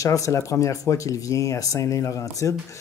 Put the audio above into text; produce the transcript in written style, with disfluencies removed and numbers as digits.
Charles, c'est la première fois qu'il vient à Saint-Lin-Laurentides.